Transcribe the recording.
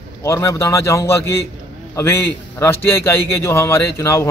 और मैं बताना चाहूँगा कि अभी राष्ट्रीय इकाई के जो हमारे चुनाव।